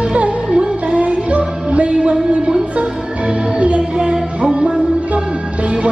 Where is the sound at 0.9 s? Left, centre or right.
Right.